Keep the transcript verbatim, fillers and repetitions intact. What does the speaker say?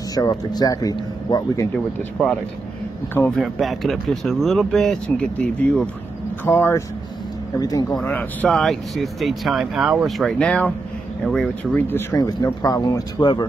Show off exactly what we can do with this product. And come over here and back it up just a little bit and get the view of cars, everything going on outside. You see it's daytime hours right now, and we're able to read the screen with no problem whatsoever.